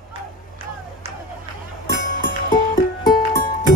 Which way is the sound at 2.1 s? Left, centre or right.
Left.